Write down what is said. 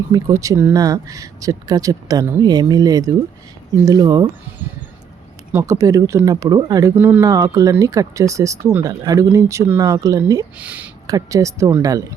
మీకు చిన్న చిట్కా చెప్తాను, ఏమీ లేదు. ఇందులో మొక్క పెరుగుతున్నప్పుడు అడుగునున్న ఆకులన్నీ కట్ చేసేస్తూ ఉండాలి. అడుగు నుంచి ఉన్న ఆకులన్నీ కట్ చేస్తూ ఉండాలి.